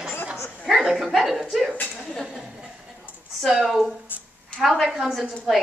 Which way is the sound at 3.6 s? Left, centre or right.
Centre.